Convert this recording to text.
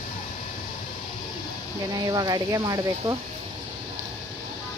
ಇವಾಗ ಅಡುಗೆ ಮಾಡಬೇಕು.